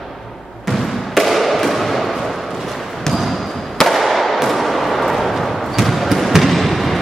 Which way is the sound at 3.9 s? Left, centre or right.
Centre.